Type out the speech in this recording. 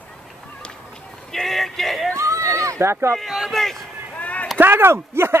Get here, get here, get here. Back up. Get here on the base. Tag him! Yeah!